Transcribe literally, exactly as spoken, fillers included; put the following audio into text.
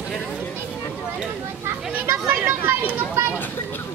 No fighting, no fighting, no fighting.